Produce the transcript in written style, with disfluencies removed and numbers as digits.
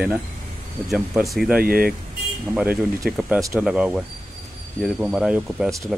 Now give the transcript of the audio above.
लेना जंपर सीधा, ये हमारे जो नीचे कैपेसिटर लगा हुआ है, ये देखो हमारा जो कैपेसिटर।